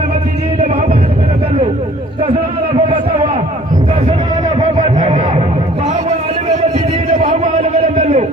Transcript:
Maciji da Bahagon Ali Bello, ga suna ana fafatawa, ga suna ana fafatawa. Bahagon Ali Mai Maciji da Bahagon Ali Bello.